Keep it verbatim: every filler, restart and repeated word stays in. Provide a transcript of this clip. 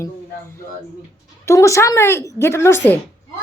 তুমি সামনে গেটে লড়ছে।